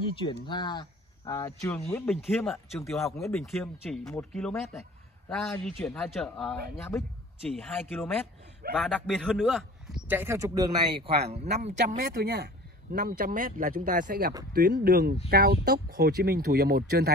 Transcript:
Di chuyển ra trường Nguyễn Bỉnh Khiêm ạ, trường tiểu học Nguyễn Bỉnh Khiêm chỉ 1 km này, ra di chuyển ra chợ Nha Bích chỉ 2 km. Và đặc biệt hơn nữa, chạy theo trục đường này khoảng 500 m thôi nha. 500 m là chúng ta sẽ gặp tuyến đường cao tốc Hồ Chí Minh Thủ Dầu Một Chơn Thành.